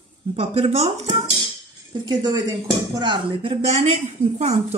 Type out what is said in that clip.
Un po' per volta, perché dovete incorporarle per bene, in quanto